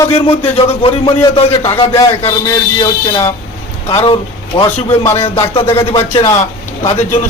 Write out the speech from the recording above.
এর মধ্যে যত গরিব মানুষ তাদেরকে টাকা দেয়, কারোর মেয়ের বিয়ে হচ্ছে না, কারোর অসুখের মানে ডাক্তার দেখাতে পারছে না, তাদের জন্য।